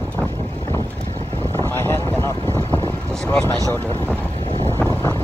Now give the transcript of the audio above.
My hand cannot just cross my shoulder.